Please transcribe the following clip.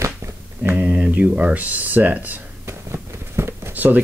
And you are set. So the